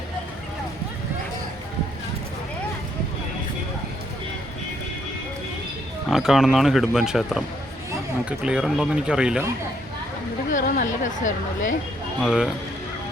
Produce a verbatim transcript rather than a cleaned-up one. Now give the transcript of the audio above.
ആ കാണുന്നതാണ് ഹിഡുംബൻ ക്ഷേത്രം. നിങ്ങൾക്ക് ക്ലിയർ ഉണ്ടോയെന്ന് എനിക്കറിയില്ല. ഇവിടെ കയറാൻ നല്ല രസമായിരുന്നു അല്ലേ? അത്.